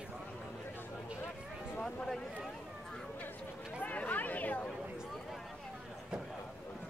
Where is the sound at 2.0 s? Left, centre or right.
Centre.